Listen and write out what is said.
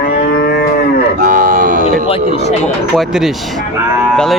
এটা 35। 35। তাহলে।